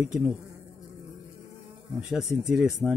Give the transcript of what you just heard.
Выкинул. Ну, сейчас интересно.